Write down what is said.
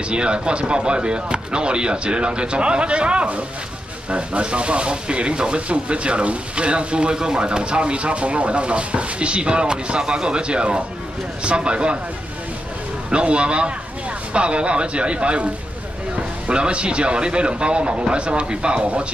钱来，看这包无爱卖啊，拢予你啊，一个人加总包300咯。哎，来300块，平日恁当欲煮欲食就有，欲会当煮火锅嘛会当炒面炒饭拢会当留。这四包拢予你300块，有欲食无？300块，拢有啊吗？150块有欲食，150。有人欲试食无？你买两包，我嘛无共你算较贵，150块。